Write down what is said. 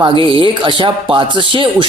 मागे एक अशा 500.